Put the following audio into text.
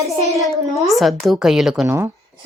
సద్దూకయ్యులకును.